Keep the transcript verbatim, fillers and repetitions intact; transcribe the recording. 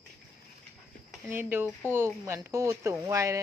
อันนี้ดูผู้เหมือนผู้สูงวัยเลย